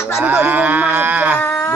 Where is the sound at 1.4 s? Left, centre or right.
Left.